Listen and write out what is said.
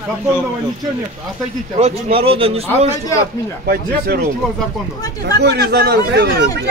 Законного ничего нет. Отойдите. Против народа не сможете Отойди от меня. Нет пойти все равно. Ничего законного. Какой резонанс сделаем?